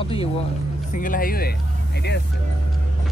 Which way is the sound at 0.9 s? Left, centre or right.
Left.